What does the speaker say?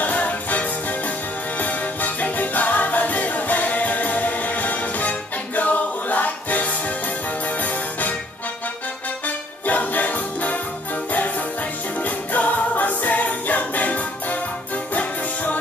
A twist. Take me by my little hand and go like this. Young man, there's a place you can go. I said, young man, where you're sure.